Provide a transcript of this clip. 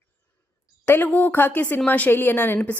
Telugu ಖಾಕಿ cinema ಶೈಲಿಯನ್ನ ನೆನಪಿಸುವ.